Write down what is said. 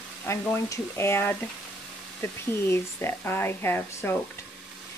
I'm going to add the peas that I have soaked.